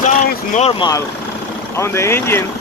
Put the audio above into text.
Sounds normal on the engine.